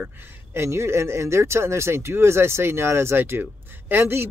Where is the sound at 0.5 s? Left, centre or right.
Right.